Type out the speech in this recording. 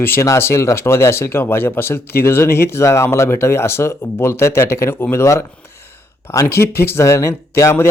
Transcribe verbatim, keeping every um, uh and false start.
शिवसेना असेल, राष्ट्रवादी असेल किंवा भाजप असेल, तिघजणही ती जागा आम्हाला भेटावी असं बोलतायत. त्या ठिकाणी उमेदवार आणखी फिक्स झाले नाही. त्यामध्ये.